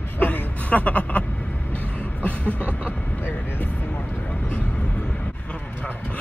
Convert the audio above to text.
Funny. There it is. Seymour Grill.